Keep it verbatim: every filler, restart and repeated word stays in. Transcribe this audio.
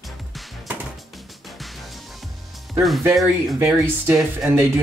They're very, very stiff and they do